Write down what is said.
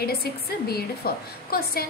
6, ബിയുടെ 4. ക്വസ്റ്റ്യൻ.